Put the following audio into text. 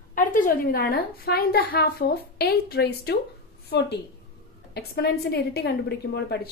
അടുത്ത ചോദ്യം ഇതാണ്, find the half of 8 raise to 40. എക്സ്പൊണൻസിന്റെ ഇരട്ടി കണ്ടുപിടിക്കുമ്പോൾ പഠിച്ചു.